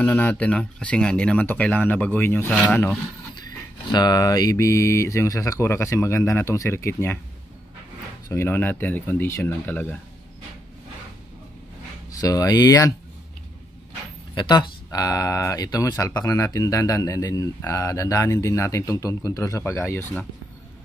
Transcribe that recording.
Ano natin, no? Kasi nga hindi naman to kailangan na baguhin yung sa ano, sa EB, yung sa Sakura, kasi maganda na tong circuit niya. So ginawa natin, recondition lang talaga. So ayan. Ito mo, salpak na natin dandan, and then dandahanin din natin tong tone control sa pag-ayos na.